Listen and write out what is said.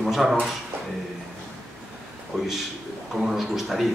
Últimos anos, pois como nos gustaría.